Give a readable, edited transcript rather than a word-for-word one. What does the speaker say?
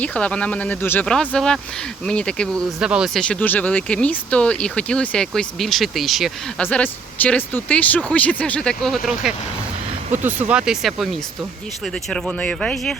Їхала, вона мене не дуже вразила. Мені таке здавалося, що дуже велике місто і хотілося якоїсь більше тиші. А зараз через ту тишу хочеться вже такого трохи потусуватися по місту. Дійшли до Червоної вежі.